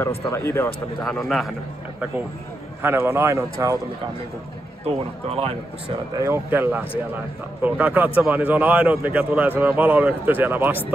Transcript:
Perusteella ideoista, mitä hän on nähnyt. Että kun hänellä on ainoa se auto, mikä on niinku tuunattu ja laitettu siellä, että ei ole kellään siellä, että tulkaa katsomaan, niin se on ainoa, mikä tulee semmoinen valolyhty siellä vastaan.